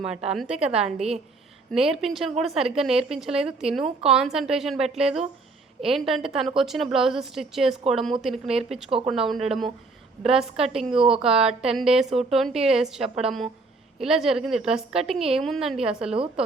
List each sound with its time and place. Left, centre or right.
0.0 s a woman's voice: centre
0.9 s a woman's voice: right
1.7 s a woman's voice: centre
16.1 s a woman's voice: right